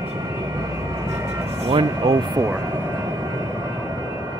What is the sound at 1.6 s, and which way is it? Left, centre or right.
Speech, right.